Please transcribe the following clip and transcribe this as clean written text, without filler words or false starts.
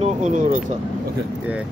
No honor, sir. Okay. Yeah.